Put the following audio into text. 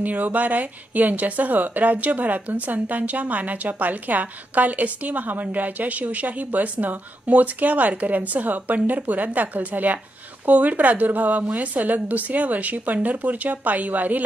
निळोबाराय यांच्यासह राज्यभरातून संतांच्या मानाच्या पालख्या काल एसटी महामंडळाच्या शिवशाही बसनं मोजक्या वारकऱ्यांसह पंढरपुरात दाखल झाल्या. कोविड प्रादुर्भावामुळे सलग दुसऱ्या वर्षी पंढरपूरच्या पायी वारीला.